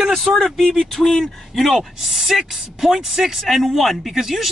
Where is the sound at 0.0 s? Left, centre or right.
Centre.